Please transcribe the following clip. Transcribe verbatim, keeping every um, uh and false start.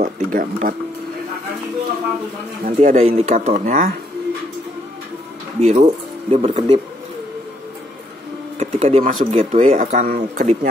Tiga, empat. Nanti ada indikatornya biru, dia berkedip. Ketika dia masuk gateway akan kedipnya.